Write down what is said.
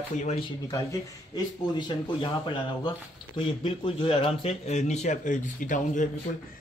आपको ये वाली शीट निकाल के इस पोजीशन को यहाँ पर लाना होगा। तो ये बिल्कुल जो है आराम से नीचे जिसकी डाउन जो है बिल्कुल।